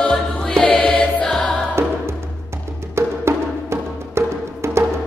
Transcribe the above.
Luyeza.